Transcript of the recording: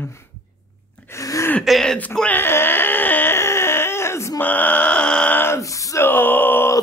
It's Christmas, so.